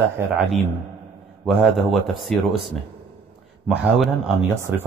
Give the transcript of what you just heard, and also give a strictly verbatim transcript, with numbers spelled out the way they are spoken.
ساحر عليم، وهذا هو تفسير اسمه، محاولا أن يصرف.